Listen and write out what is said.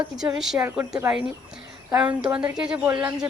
কিছু আমি শেয়ার করতে পারিনি, কারণ তোমাদেরকে যে বললাম যে।